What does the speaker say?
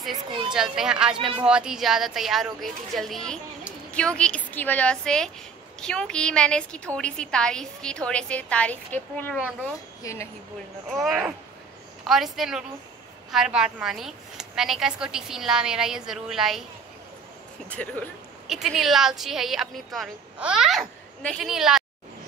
से स्कूल चलते हैं। आज मैं बहुत ही ज़्यादा तैयार हो गई थी जल्दी, क्योंकि इसकी वजह से, क्योंकि मैंने इसकी थोड़ी सी तारीफ़ की, थोड़े से तारीफ़ के फूल रोंडो ये नहीं बोलना। और इसने मेरी हर बात मानी। मैंने कहा इसको टिफ़िन ला मेरा, ये ज़रूर लाई। ज़रूर। इतनी लालची है ये अपनी तारीफ, नहीं इतनी लाल।